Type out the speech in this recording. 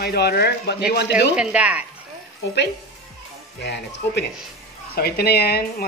My daughter, what do you want to do? Open that. Open? Yeah, let's open it. So, ito na yan.